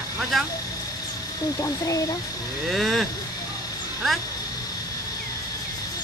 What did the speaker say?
មកចឹង ចាំស្រេទៅ អេណា។